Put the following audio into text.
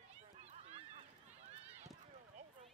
Over.